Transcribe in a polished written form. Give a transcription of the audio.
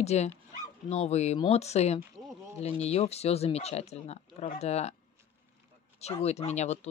Новые эмоции. Для нее все замечательно. Правда, чего это меня вот тут